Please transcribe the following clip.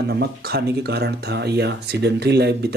नमक खाने के कारण था या सीडेंटरी लाइफ।